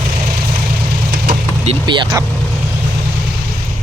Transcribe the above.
ดินเปียกครับ